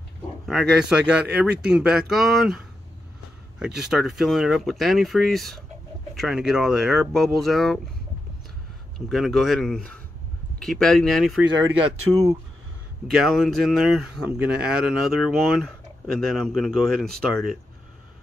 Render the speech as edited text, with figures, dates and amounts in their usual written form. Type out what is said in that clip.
Alright guys, so I got everything back on. I just started filling it up with antifreeze, trying to get all the air bubbles out. I'm gonna go ahead and keep adding antifreeze. I already got 2 gallons in there. I'm gonna add another one, and then I'm gonna go ahead and start it.